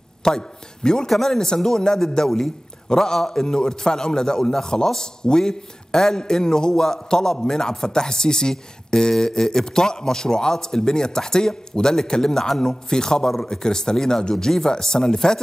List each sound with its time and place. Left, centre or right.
0.2 s a man's voice: centre